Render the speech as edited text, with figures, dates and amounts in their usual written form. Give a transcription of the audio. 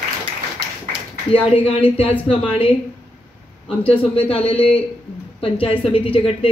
या ठिकाणी त्याचप्रमाणे आमच्या समेत आलेले पंचायत समितीचे गटनेते.